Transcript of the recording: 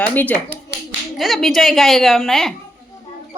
બીજો જો, બીજો એ ગાય ગયો અમને.